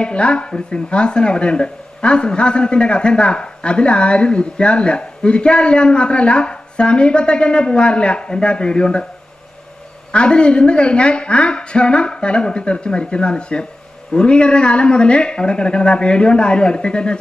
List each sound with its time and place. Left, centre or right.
0.0 s speech: left
10.1 s speech: left